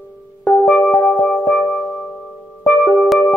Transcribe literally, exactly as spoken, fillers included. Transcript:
(no speech)